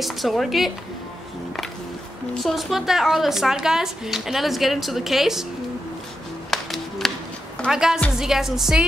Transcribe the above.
To work it. So let's put that on the side, guys, and then let's get into the case. Alright guys, as you guys can see,